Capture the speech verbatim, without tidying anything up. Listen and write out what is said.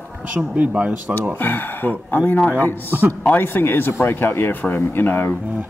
I shouldn't be biased, I don't think, but I mean, I, I, I think it is a breakout year for him, you know. Yeah.